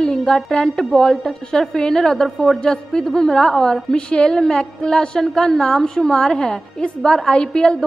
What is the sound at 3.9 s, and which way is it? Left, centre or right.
A woman's voice, left.